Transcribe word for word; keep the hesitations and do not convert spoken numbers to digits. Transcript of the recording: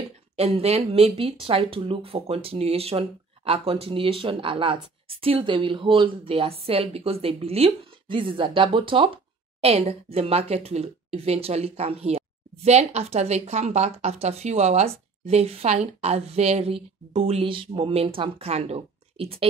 And then maybe try to look for continuation, uh, continuation alerts. Still, they will hold their sell because they believe this is a double top and the market will eventually come here. Then after they come back, after a few hours, they find a very bullish momentum candle. It's